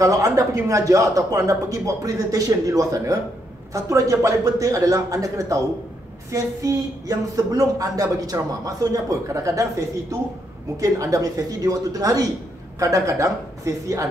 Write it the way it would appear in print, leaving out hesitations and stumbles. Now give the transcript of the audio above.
Kalau anda pergi mengajar ataupun anda pergi buat presentation di luar sana, satu lagi yang paling penting adalah anda kena tahu sesi yang sebelum anda bagi ceramah. Maksudnya apa? Kadang-kadang sesi itu mungkin anda punya sesi di waktu tengah hari. Kadang-kadang sesi